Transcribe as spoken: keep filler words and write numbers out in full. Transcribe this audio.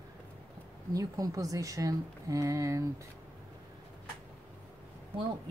New composition, and well,